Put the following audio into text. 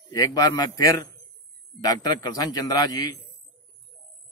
एक बार मैं फिर डॉक्टर कृष्ण चंद्रा जी।